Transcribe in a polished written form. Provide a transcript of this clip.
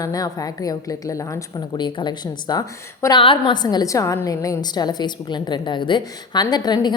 Factory அவுட்லெட்டில் launch பண்ணக்கூடிய collections தான் ஒரு 6 மாதம் கழிச்சு ஆன்லைனில், இன்ஸ்டாவில், ஃபேஸ்புக்கில் ட்ரெண்ட் ஆகுது. அந்த ட்ரெண்டிங்.